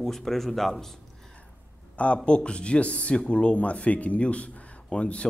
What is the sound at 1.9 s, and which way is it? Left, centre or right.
Speech, left.